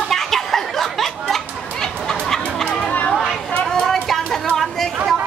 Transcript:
អើយចង់ទៅរំទេខ្ញុំ។